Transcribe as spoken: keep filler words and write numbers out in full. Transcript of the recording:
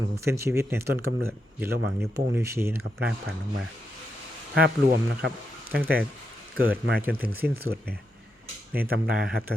ของเส้นชีวิตเนี่ยต้นกำเนิดอยู่ระหว่างนิ้วโป้งนิ้วชี้นะครับลากผ่านลงมา ภาพรวมนะครับ ตั้งแต่เกิดมาจนถึงสิ้นสุดเนี่ย ในตำราหัตถ